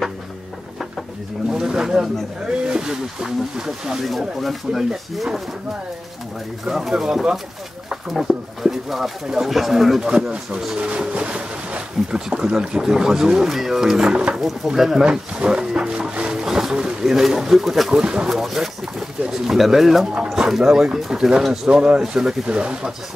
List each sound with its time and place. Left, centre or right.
1.5 s speech: centre
4.4 s speech: centre
6.6 s speech: centre
10.8 s speech: right
14.3 s speech: centre
15.0 s a sound: centre
18.2 s speech: centre